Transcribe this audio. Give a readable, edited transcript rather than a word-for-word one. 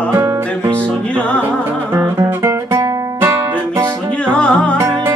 De mi soñar, de mi soñar.